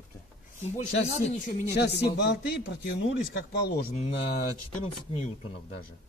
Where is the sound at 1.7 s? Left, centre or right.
Left.